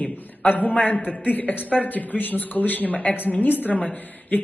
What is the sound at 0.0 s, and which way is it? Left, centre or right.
A man's voice, left.